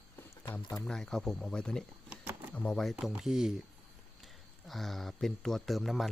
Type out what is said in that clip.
ตามปั๊มได้ครับผมเอาไว้ตัวนี้ เอามาไว้ตรงที่ เป็นตัวเติมน้ำมัน